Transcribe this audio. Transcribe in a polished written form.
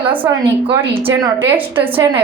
લસણની કરી, જેનો ટેસ્ટ છે ને.